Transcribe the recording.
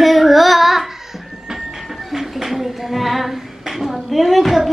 Ito na.